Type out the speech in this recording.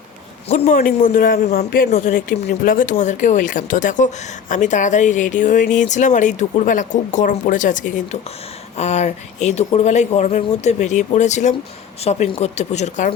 Good morning বন্ধুরা, আমি মাম্পি আর নতুন একটি মিনি ব্লগে তোমাদেরকে welcome. তো দেখো, আমি তাড়াতাড়ি রেডি হয়ে নিয়েছিলাম, আর এই দুপুরবেলা খুব গরম পড়েছে আজকে কিন্তু। আর এই দুপুরবেলায় গরমের মধ্যে বেরিয়ে পড়েছিলাম শপিং করতে পুজোর, কারণ।